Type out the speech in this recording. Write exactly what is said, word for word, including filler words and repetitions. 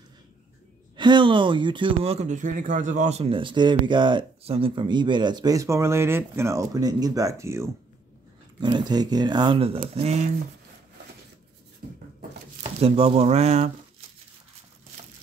Hello YouTube and welcome to Trading Cards of Awesomeness. Today we got something from eBay that's baseball related. Gonna open it and get back to you. Gonna take it out of the thing. It's in bubble wrap.